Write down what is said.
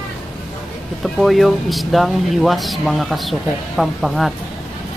Ito po yung isdang hiwas mga kasuke, pampangat.